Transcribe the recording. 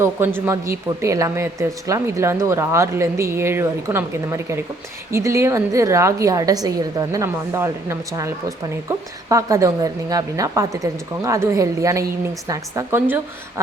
So கொஞ்சமாக key போட்டு எல்லாமே எடுத்து வச்சுக்கலாம். இதில் வந்து ஒரு 6லேருந்து 7 வரைக்கும் நமக்கு இந்த மாதிரி கிடைக்கும். இதுலேயே வந்து ராகி அடை செய்கிறத வந்து நம்ம வந்து ஆல்ரெடி நம்ம சேனலில் போஸ்ட் பண்ணியிருக்கோம். பார்க்காதவங்க இருந்தீங்க அப்படின்னா பார்த்து தெரிஞ்சுக்கோங்க. அதுவும் ஹெல்த்தியான ஈவினிங் ஸ்நாக்ஸ் தான். கொஞ்சம்.